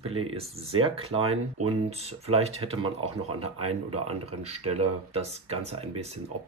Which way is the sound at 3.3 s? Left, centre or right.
Right.